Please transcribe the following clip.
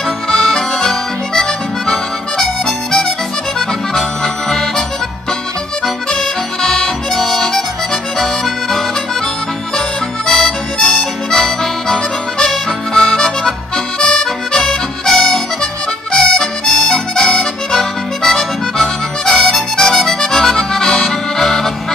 (no speech)